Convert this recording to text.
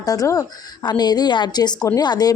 Water అనేది add చేసుకొని అదే.